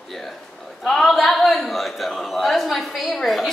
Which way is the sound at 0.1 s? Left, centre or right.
Centre.